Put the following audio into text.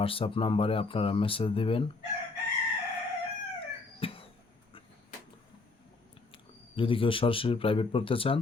WhatsApp নাম্বারে আপনারা message দিবেন। যদি কেউ সরাসরি প্রাইভেট পড়তে চান।